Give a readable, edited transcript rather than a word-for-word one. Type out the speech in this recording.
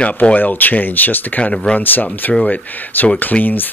Up oil change, just to kind of run something through it so it cleans.